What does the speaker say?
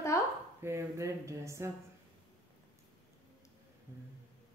बताओ। Favourite dress up.